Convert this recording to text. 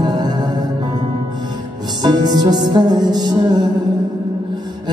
It's extra special.